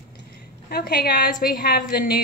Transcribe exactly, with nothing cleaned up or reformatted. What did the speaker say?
Okay guys, we have the new